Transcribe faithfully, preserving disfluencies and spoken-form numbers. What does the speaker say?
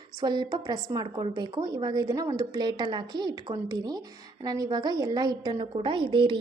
ಸ್ವಲ್ಪ ಪ್ರೆಸ್ ಮಾಡ್ಕೊಳ್ಬೇಕು. ಇವಾಗ ಇದನ್ನು ಒಂದು ಪ್ಲೇಟಲ್ಲಿ ಹಾಕಿ ಇಟ್ಕೊತೀನಿ. ನಾನಿವಾಗ ಎಲ್ಲ ಹಿಟ್ಟನ್ನು ಕೂಡ ಇದೇ ರೀತಿ.